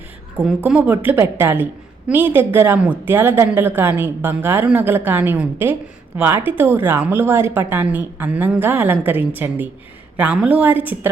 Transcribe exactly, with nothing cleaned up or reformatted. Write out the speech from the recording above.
కుంకుమ బొట్లు పెట్టాలి. మీ దగ్గర ముత్యాల దండలు కానీ బంగారు నగలు కానీ ఉంటే వాటితో రాముల వారి పటాన్ని అందంగా అలంకరించండి. రాముల వారి చిత్ర.